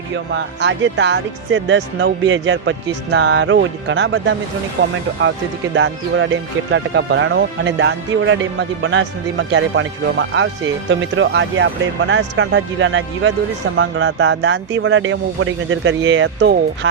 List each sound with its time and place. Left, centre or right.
0.3 s speech: right